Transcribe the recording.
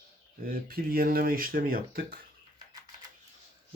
Pil yenileme işlemi yaptık.